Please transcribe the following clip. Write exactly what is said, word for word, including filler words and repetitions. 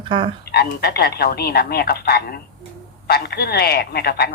ค่ะ อันแต่แถวๆนี้นะแม่ก็ฝัน ฝันขึ้นแรกแม่ก็ฝัน